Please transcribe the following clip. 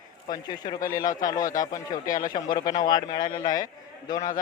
2500 रुपये लिलाव चालू होता, पण शेवटी याला 100 रुपयांना वाढ मिळालेला आहे. 2000.